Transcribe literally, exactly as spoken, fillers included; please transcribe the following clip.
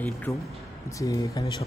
Room, যে এখানে সব।